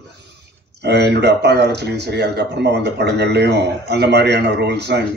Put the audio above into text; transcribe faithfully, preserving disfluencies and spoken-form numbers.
அஹ் என்னோட அப்பா காலத்துலேயும் சரி, அதுக்கப்புறமா வந்த படங்கள்லையும் அந்த மாதிரியான ரோல்ஸ் தான்.